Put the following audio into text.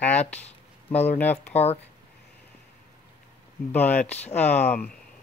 At Mother Neff Park. But